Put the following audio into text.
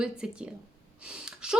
Тіло. Що